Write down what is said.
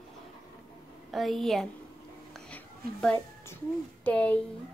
Yeah. But today.